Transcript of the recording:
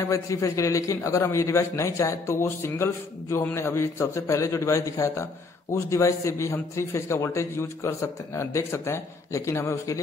Three phase के लिए। लेकिन अगर हम ये डिवाइस नहीं चाहें तो वो सिंगल जो हमने अभी सबसे पहले जो डिवाइस दिखाया था उस डिवाइस से भी हम थ्री फेज का वोल्टेज यूज कर सकते, देख सकते हैं, लेकिन हमें उसके लिए।